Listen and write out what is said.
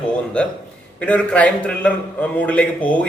പോകുന്നത്. പിന്നെ ഒരു ക്രൈം ത്രില്ലർ മൂഡിലേക്ക്.